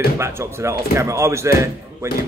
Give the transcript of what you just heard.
Bit of backdrop to that off camera. I was there when you